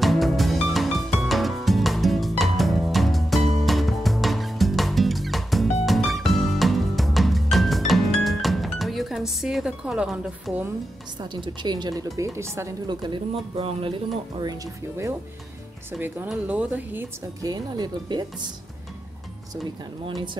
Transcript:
Now you can see the color on the foam starting to change a little bit. It's starting to look a little more brown, a little more orange, if you will. So we're going to lower the heat again a little bit so we can monitor.